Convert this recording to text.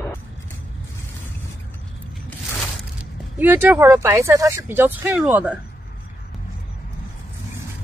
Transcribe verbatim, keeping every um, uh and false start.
因为这会儿的白菜它是比较脆弱的。